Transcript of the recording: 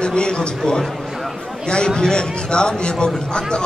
Het wereldrecord. Jij hebt je werk gedaan, je hebt ook een akte.